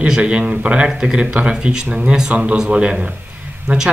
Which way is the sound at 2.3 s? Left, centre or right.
Right.